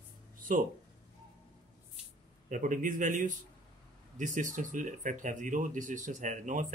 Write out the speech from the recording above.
So by putting these values, this resistance will effect have 0, this resistance has no effect.